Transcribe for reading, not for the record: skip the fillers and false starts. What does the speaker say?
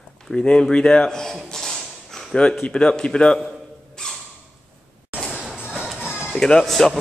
Breathe in, breathe out. Good, keep it up, keep it up. Pick it up, shuffle.